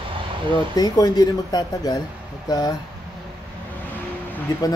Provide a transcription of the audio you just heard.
Pero tingin ko hindi rin magtatagal at hindi pa.